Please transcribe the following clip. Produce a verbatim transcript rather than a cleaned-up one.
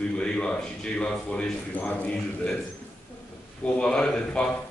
Brăila și ceilalți colegi primari din județ, cu o valoare de patru.